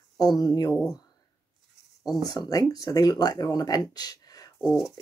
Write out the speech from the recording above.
on something, so they look like they're on a bench, or